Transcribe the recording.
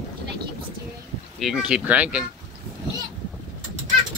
Can I keep steering? You can keep cranking.